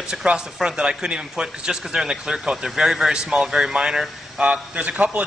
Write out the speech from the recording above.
Across the front that I couldn't even put just because they're in the clear coat. They're very, very small, very minor. There's a couple of